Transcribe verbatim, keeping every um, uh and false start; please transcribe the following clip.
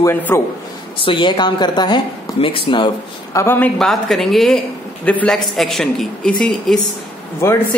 And fro. सो यह काम करता है मिक्स्ड नर्व। अब हम एक बात करेंगे रिफ्लेक्स एक्शन की। इसी इस वर्ड से।